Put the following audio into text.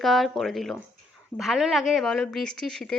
করে দিল। ভালো লাগে বলো বৃষ্টি শীতের।